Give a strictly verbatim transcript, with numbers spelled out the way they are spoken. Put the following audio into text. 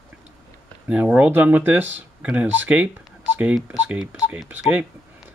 Now we're all done with this. We're gonna escape, escape, escape, escape, escape.